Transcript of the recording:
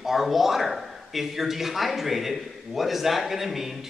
Our water. If you're dehydrated, what is that going to mean?